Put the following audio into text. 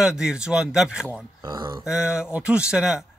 Дирҵуан, даԥхьон. 30 sene.